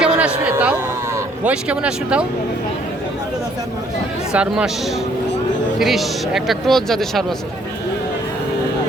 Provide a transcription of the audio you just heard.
কেমন আসবে তাও? বয়স কেমন আসবে তাও? 4 মাস 30। একটা ক্রোজ যাদের 7 বছর।